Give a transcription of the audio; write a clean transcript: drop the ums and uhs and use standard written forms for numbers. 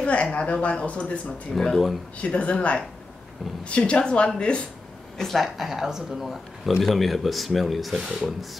Another one also this material. No, don't want. She doesn't like. She just want this. It's like, I also don't know lah. No, this one may have a smell inside her own.